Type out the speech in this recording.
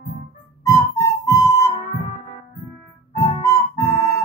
(no speech)